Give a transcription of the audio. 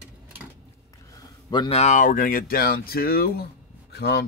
But now we're going to get down to